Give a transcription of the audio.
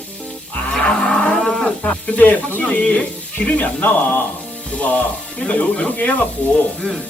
아, 좋다, 좋다. 근데 확실히 기름이 안 나와. 이거 봐. 그러니까 요렇게 해갖고.